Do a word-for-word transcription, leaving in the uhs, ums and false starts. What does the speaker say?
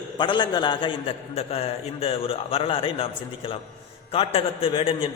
படலங்களாக இந்த இந்த இந்த ஒரு வரலாறை நாம் சிந்திக்கலாம். காட்டகத்து வேடன் என்று.